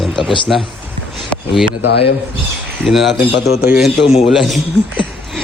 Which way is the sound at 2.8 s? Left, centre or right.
Centre.